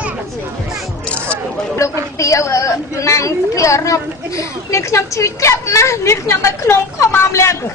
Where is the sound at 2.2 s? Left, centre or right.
Left.